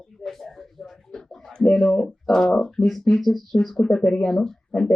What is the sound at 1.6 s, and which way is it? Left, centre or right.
Speech, centre.